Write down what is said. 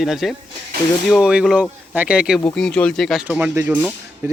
আছে। তো যদিও এগুলো একে একে বুকিং চলছে কাস্টমারদের জন্য। যদি।